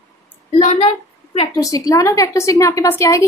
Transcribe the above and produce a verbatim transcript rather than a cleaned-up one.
Learner characteristic, learner characteristic में आपके पास क्या है कि?